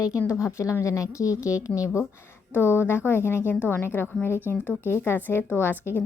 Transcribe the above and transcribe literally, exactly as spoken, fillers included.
তাই কিন্তু ভাবছিলাম যে না কি কেক নিব। তো দেখো এখানে কিন্তু অনেক রকমেরই কিন্তু কেক আছে। তো আজকে কিন্তু।